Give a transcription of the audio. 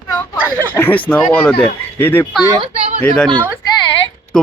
Snowfall होते. ही दीप्ती, ही धनी. पाऊस काय?